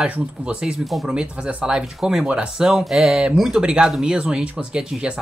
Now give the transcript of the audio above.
Junto com vocês, me comprometo a fazer essa live de comemoração. Muito obrigado mesmo, a gente conseguiu atingir essa